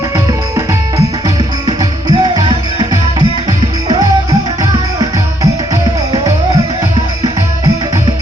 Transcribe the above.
એ.